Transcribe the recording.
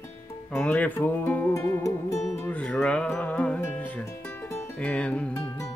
Only fools rush in.